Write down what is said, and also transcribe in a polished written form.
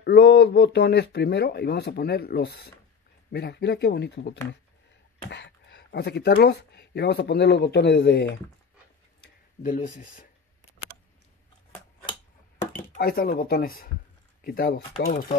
Los botones primero y vamos a poner los... Mira, mira qué bonitos botones. Vamos a quitarlos y vamos a poner los botones de luces. Ahí están los botones quitados, todos, todos.